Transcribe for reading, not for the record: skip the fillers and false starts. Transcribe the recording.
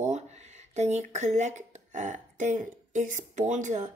Then you collect, then it spawns a.